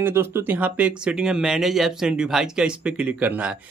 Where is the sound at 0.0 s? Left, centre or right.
Centre.